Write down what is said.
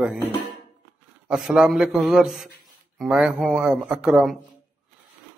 रहीम। अस्सलाम वालेकुम व्यूअर्स, मैं हूं अकरम।